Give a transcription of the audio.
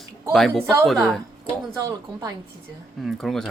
많이 못 봤거든. 고곤졸라 곰팡이 치즈. 그런 거 잘.